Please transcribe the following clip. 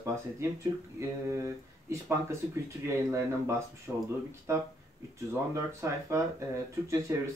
Bahsedeyim. Türk İş Bankası Kültür Yayınları'nın basmış olduğu bir kitap. 314 sayfa. Türkçe çevirisi.